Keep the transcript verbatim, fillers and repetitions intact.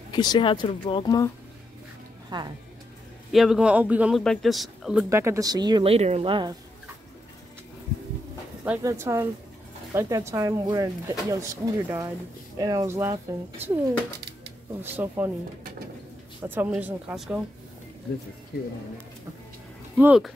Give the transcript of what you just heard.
Can you say hi to the vlog, Ma? Hi. Yeah, we're gonna oh, we're gonna look back this look back at this a year later and laugh. Like that time, like that time where young Scooter died and I was laughing. It was so funny. I tell me was in Costco. This is cute, honey. Look.